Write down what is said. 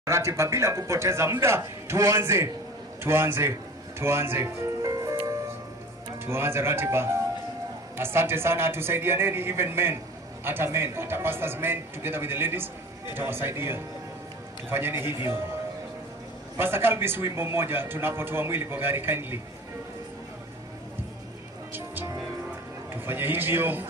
Ratiba bila kupoteza muda, tuanze, tuanze, tuanze, tuanze ratiba. Asante sana, tusaidianeni even men, hata men, hata pastors men together with the ladies, tutawasaidia. Tufanyeni hivyo. Pastor Calvis, wimbo mmoja tunapotoa mwili kwa gari, kindly. Tufanye hivyo.